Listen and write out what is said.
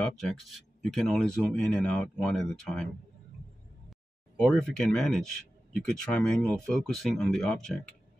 Objects, you can only zoom in and out one at a time. Or if you can manage, you could try manual focusing on the object.